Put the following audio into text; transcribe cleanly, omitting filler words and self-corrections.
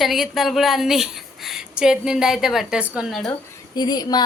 శనగిత్తనాలు కూడా అన్నీ చేతి నిండా అయితే పట్టేసుకున్నాడు. ఇది మా.